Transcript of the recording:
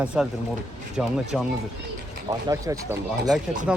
Evrenseldir moruk. Canlı canlıdır. Ahlaki açıdan bakıyorsun. Ahlaki açıdan.